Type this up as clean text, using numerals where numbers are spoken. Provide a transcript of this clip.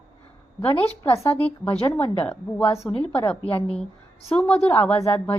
गणेश प्रसादिक भजन मंडळ बुवा सुनील परब यांनी सुमधुर आवाजात.